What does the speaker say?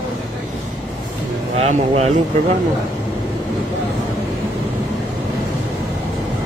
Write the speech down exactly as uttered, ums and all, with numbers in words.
Vamos, Guadalupe, vamos.